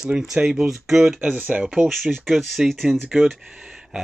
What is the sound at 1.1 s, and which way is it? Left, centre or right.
Speech, right.